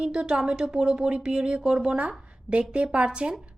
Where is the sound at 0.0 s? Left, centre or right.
Right.